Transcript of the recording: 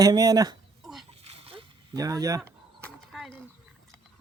ให้แม่นะ อย่า อย่า